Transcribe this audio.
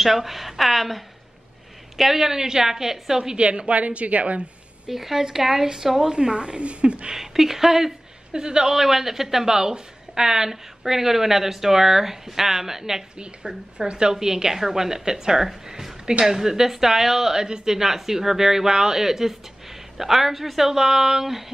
Show. Gabby got a new jacket. Sophie didn't. Why didn't you get one? Because Gabby sold mine. Because this is the only one that fit them both. And we're gonna go to another store next week for Sophie and get her one that fits her. Because this style just did not suit her very well. It just, the arms were so long.